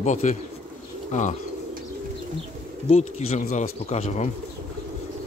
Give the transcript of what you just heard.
Roboty. A, budki, że zaraz pokażę wam.